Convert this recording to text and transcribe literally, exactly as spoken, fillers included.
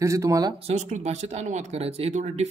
त्याचे तुम्हाला संस्कृत भाषेत अनुवाद करायचे. हे थोडं डिफ.